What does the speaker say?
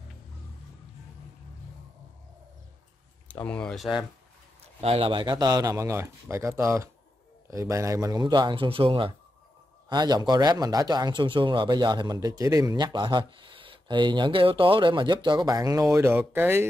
Cho mọi người xem. Đây là bài cá tơ nè mọi người, bài cá tơ. Thì bài này mình cũng cho ăn suông suông rồi. Ha, dòng Coret mình đã cho ăn suông suông rồi, bây giờ thì mình chỉ đi mình nhắc lại thôi. Thì những cái yếu tố để mà giúp cho các bạn nuôi được cái